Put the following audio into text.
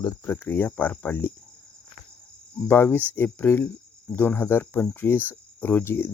प्रक्रिया पार पाडली. 22 एप्रिल 2025 रोजी.